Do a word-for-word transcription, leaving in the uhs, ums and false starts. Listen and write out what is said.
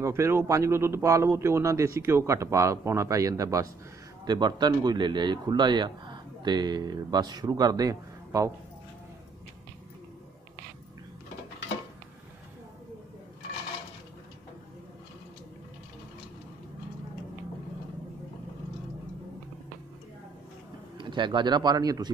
فیر اوہ پنج کلو ددھ پا لوو تے اونا دیسی گھیو گھٹ پا پاؤنا پے جاندا بس۔ تے برتن کوئی لے لیا جی کھلا جیہا، تے بس شروع کردے ہاں۔ پاؤ۔ اچھا، گاجراں پا لینیاں تسیں۔